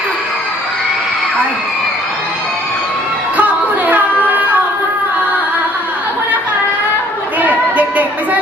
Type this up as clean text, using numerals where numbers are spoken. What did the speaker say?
ไป ขอบคุณค่ะ ขอบคุณค่ะ ขอบคุณนะคะ นี่เด็กๆไม่ใช่